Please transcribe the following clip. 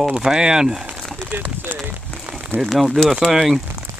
The fan. It didn't say. It don't do a thing.